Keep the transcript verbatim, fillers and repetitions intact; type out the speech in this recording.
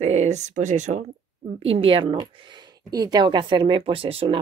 Es, pues eso, invierno. Y tengo que hacerme, pues es una